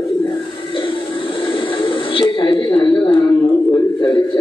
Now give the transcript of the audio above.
പക്ഷെ കലി നല്ലതാണെന്ന് ഒരു തളിച്ച.